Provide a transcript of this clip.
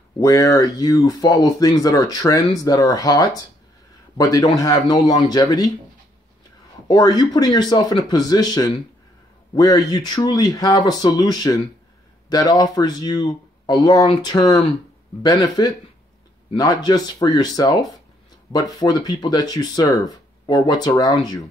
Where you follow things that are trends that are hot, but they don't have no longevity? Or are you putting yourself in a position where you truly have a solution that offers you a long-term benefit, not just for yourself, but for the people that you serve or what's around you?